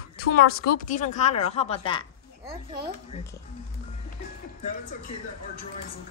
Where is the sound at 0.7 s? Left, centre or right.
Left.